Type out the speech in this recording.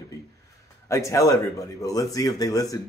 To be. I tell everybody, but let's see if they listen.